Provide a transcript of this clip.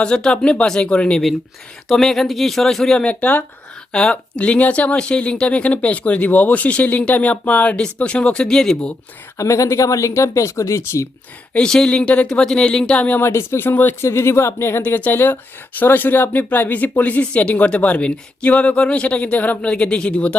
ব্রাউজারটা আপনি বাছাই করে নেবেন। তো আমি এখান থেকে সরাসরি আমি একটা লিঙ্ক আছে আমার, সেই লিঙ্কটা আমি এখানে পেস্ট করে দিব। অবশ্যই সেই লিঙ্কটা আমি আপনার ডিসক্রিপশন বক্সে দিয়ে দিব। আমি এখান থেকে আমার লিঙ্কটা আমি পেস্ট করে দিচ্ছি। এই সেই লিঙ্কটা দেখতে পাচ্ছেন, এই লিঙ্কটা আমি আমার ডিসক্রিপশন বক্সে দিয়ে দিব। আপনি এখান থেকে চাইলে সরাসরি আপনি privacy policy setting করতে পারবেন। কীভাবে করবেন সেটা কিন্তু এখন আপনাদেরকে দেখিয়ে দিব।